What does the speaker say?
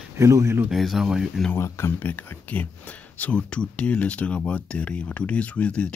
Hello guys, how are you and welcome back again. So today let's talk about the river. Today's weather.